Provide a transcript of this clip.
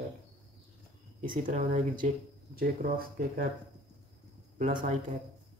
इसी तरह हो जाएगी j cross k cap plus I cap।